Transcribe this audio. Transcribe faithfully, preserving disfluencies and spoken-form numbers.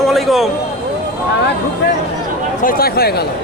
আলাইকুম। ছয় চার হয়ে গেল।